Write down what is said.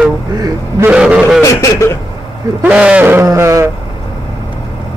No! Ah!